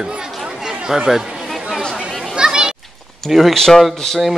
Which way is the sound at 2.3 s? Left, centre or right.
Centre.